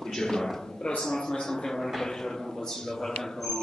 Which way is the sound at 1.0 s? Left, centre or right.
Centre.